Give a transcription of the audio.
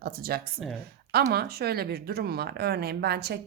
Atacaksın. Evet. Ama şöyle bir durum var. Örneğin ben çektim.